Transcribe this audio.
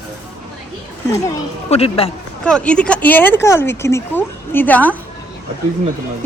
Put it back. ఇది ఏది కావాలి విక్కి నీకు? ఇదా? అది తీసినట్టున్నది.